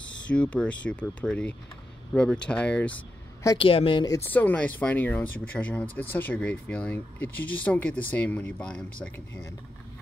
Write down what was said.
Super, super pretty. Rubber tires. Heck yeah, man. It's so nice finding your own Super Treasure Hunts. It's such a great feeling. You just don't get the same when you buy them secondhand.